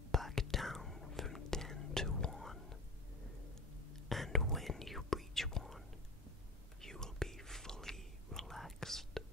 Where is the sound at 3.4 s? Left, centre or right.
Left.